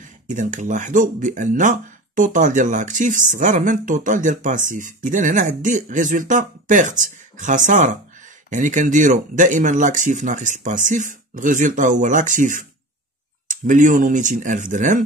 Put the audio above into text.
إذا كنلاحظوا بان ال total ديال l'actif صغر من ال total ديال ال passif. إذا هنا عندي résultat perte، خسارة. يعني كنديرو دائما l'actif ناقص ال passif. ال résultat هو l'actif 1,200,000 درهم.